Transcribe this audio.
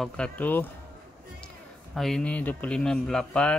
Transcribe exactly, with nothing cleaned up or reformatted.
Wabarakatuh. Hari ini dua puluh lima lapan.